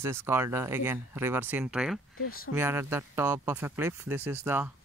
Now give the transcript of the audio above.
This is called again Riversine Trail. We are at the top of a cliff. This is the